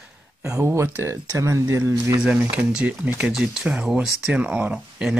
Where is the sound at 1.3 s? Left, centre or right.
Right.